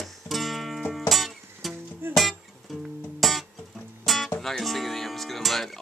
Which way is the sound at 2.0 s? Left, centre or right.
Right.